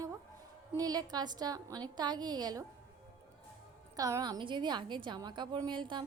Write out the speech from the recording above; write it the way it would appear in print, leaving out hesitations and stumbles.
নেব, নিলে কাজটা অনেকটা এগিয়ে গেল। কারণ আমি যদি আগে জামা কাপড় মেলতাম।